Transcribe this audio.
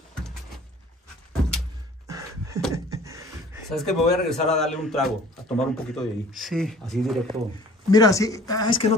¿Sabes qué? Me voy a regresar a darle un trago, a tomar un poquito de ahí. Sí. Así directo. Mira, sí. Ah, es que no.